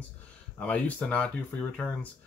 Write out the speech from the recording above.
I used to not do free returns.